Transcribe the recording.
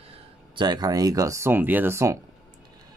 再看一个送别的送。